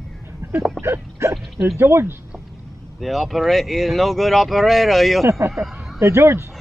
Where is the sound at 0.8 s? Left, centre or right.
Right.